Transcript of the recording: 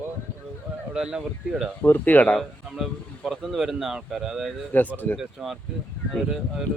അവിടെ എല്ലാം വൃത്തികേടാണ്. വൃത്തികേടാ. നമ്മൾ പുറത്തുനിന്ന് വരുന്ന ആൾക്കാർ, അതായത് ഗസ്റ്റിന്. ഗസ്റ്റുമാർക്ക് അതൊരു.